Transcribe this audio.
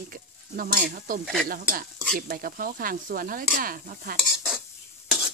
หน่อไม้เฮาต้มจืดแล้วเฮาก็เก็บใบกะเพราข้างสวนเฮาเลยจ้า มาผัด